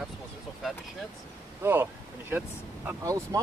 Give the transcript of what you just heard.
Das ist auch fertig jetzt. So, wenn ich jetzt ausmache.